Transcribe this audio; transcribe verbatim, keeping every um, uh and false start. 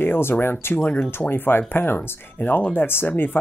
Scales around two hundred twenty-five pounds, and all of that seventy-five